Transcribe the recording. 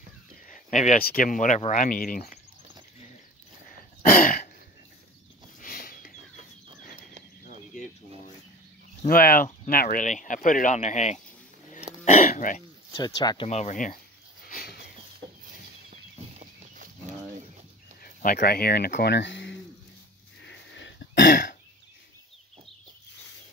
Maybe I should give them whatever I'm eating. No, you gave it to them already. Well, not really. I put it on their hay. Right, to attract them over here. Right. Like right here in the corner.